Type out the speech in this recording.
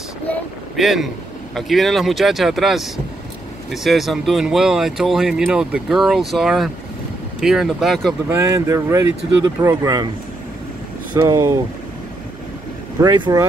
Bien. Bien. Aquí vienen las muchachas atrás. He says, I'm doing well. I told him, the girls are here in the back of the van. They're ready to do the program. So pray for us.